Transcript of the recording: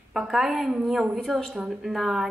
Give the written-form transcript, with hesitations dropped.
Пока я не увидела, что на